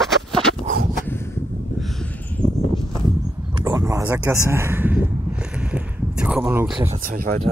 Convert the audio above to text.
Da unten war Sackgasse. Da kommt man nur ein Kletterzeug weiter.